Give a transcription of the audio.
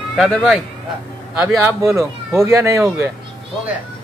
कादर भाई, अभी आप बोलो, हो गया नहीं हो गया? हो गया।